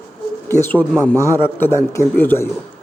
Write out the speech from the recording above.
કેશોદમાં મહારક્તદાન camp યોજાયો.